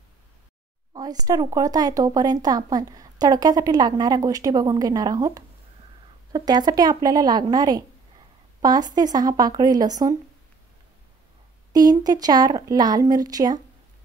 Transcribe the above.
Oyster उकळत आहे तोपर्यंत आपण तडक्यासाठी लागणाऱ्या गोष्टी बघून घेणार आहोत. तर त्यासाठी आपल्याला लागणारे 5 ते 6 पाकळी लसूण, 3 ते 4 लाल मिरच्या.